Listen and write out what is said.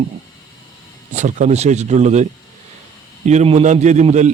സർക്കാർ നിശ്ചയിച്ചിട്ടുള്ളത്. ഈ ഒരു 3-ാം തീയതി മുതൽ.